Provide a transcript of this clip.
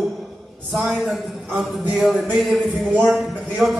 Signed on the deal and made everything work. מחיאות.